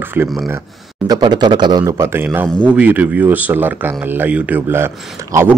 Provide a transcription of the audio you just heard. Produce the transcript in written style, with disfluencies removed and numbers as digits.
ஃபிலிமுங்க. இந்த படத்தோட கதை வந்து பார்த்தீங்கன்னா, மூவி ரிவ்யூவர்ஸ் எல்லாம் இருக்காங்கல்ல யூடியூப்பில், அவங்க.